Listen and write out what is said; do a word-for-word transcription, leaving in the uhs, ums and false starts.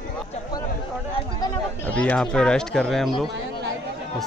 अभी यहाँ पे रेस्ट कर रहे हैं हम लोग।